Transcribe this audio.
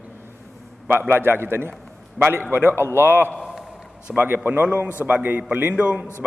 Belajar kita ni balik kepada Allah sebagai penolong, sebagai pelindung, sebagai